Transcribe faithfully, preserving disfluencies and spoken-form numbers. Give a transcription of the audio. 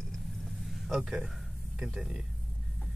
Okay, continue.